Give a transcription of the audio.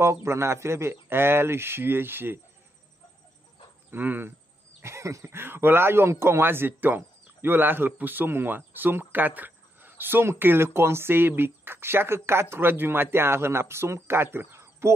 Gblɔna afi ɖe be LGG. Wòla yɔ ŋkɔ ŋua zi tɔn ye wòla xlẽ psaume ŋua, psaume 4. Psaume ke le conseiller be chaque 4 heures du matin axlẽna psaume 4 pour.